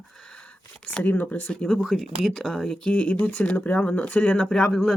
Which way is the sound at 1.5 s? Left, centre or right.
Left.